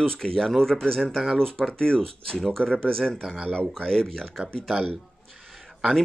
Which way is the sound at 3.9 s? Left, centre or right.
Centre.